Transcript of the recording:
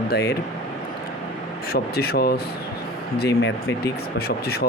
অধ্যায়ের সবচেয়ে সহজ যে ম্যাথমেটিক্স বা সবচেয়ে সহজ।